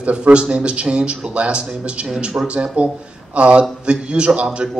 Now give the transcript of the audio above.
The first name is changed or the last name is changed, for example, the user object will